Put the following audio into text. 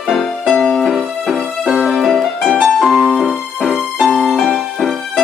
(no speech)